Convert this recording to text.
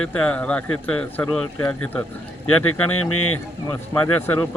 त्या राखेचं सर्व त्या घेतात. या ठिकाणी मी माझ्या सर्व.